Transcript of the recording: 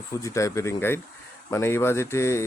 Fuji টাইপের ring guide. মানে এই বাজেটে।